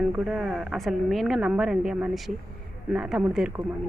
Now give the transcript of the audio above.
కూడా అసలు మెయిన్గా నమ్మరండి ఆ మనిషి. నా తమ్ముడు దగ్గరకు మమ్మీ.